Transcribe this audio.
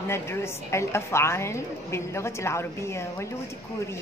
ندرس الأفعال باللغة العربية واللغة الكورية.